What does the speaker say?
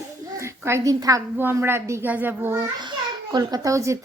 কয়েকদিন থাকবো আমরা, দীঘা যাব, কলকাতাও যেতে।